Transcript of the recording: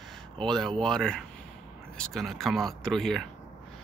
All that water is gonna come out through here.